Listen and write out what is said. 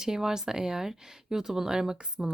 Şey varsa eğer YouTube'un arama kısmına